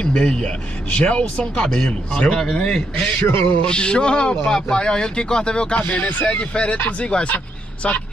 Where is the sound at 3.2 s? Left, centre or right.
Left.